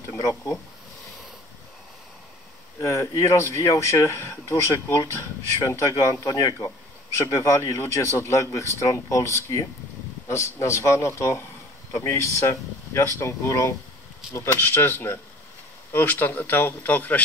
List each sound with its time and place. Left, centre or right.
0.2 s speech: left
2.8 s speech: left